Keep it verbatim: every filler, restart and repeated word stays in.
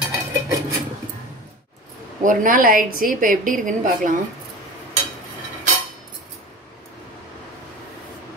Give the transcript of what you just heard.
ஒரு நாள் ஆயிடுச்சு. இப்போ எப்படி இருக்குன்னு பார்க்கலாம்.